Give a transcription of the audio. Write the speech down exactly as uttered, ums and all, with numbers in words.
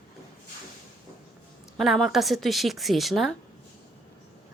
মানে আমার কাছে তুই শিখছিস না?